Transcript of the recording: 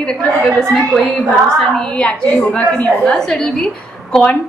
रख रहे because इसमें कोई भरोसा नहीं है एक्चुअली होगा कि नहीं होगा। So it will be corn.